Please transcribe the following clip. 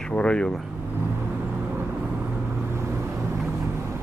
Района.